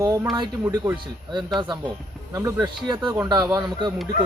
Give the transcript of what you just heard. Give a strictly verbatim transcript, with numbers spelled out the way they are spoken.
Common ആയിട്ട് മുടി കൊഴിച്ചിൽ അതെന്താ സംഭവം? നമ്മൾ ബ്രഷ് ചെയ്യാത്തത് കൊണ്ടാവാം നമുക്ക് മുടി.